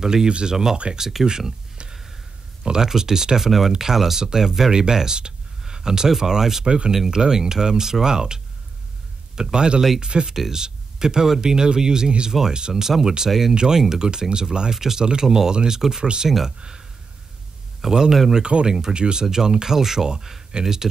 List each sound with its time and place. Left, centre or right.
0.0 s speech: centre
6.6 s speech: right
10.3 s speech: centre
16.3 s speech: centre
16.5 s speech: right
17.8 s speech: centre